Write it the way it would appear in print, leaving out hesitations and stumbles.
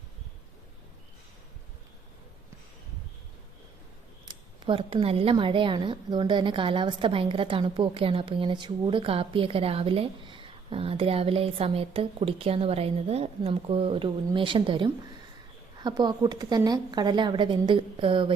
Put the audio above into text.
പുറത്ത് നല്ല മഴയാണ്, അതുകൊണ്ട് തന്നെ കാലാവസ്ഥ ഭയങ്കര തണുപ്പുമൊക്കെയാണ്. അപ്പോൾ ഇങ്ങനെ ചൂട് കാപ്പിയൊക്കെ രാവിലെ അതിരാവിലെ ഈ സമയത്ത് കുടിക്കുക എന്ന് പറയുന്നത് നമുക്ക് ഒരു ഉന്മേഷം തരും. അപ്പോൾ ആ കൂട്ടത്തിൽ തന്നെ കടല അവിടെ വെന്ത്.